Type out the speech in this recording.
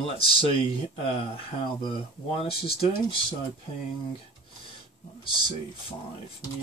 Let's see how the wireless is doing. So ping, let's see, 5.